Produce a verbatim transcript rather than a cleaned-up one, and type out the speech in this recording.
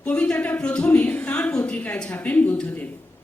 কবিতাটা প্রথমে তাঁর পত্রিকায় ছাপেন বুদ্ধদেব।